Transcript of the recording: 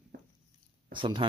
Sometimes.